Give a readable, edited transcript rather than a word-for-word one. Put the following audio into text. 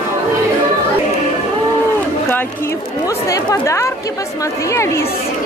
Какие вкусные подарки, посмотри, Алис.